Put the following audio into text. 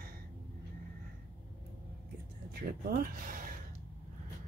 Get that drip off.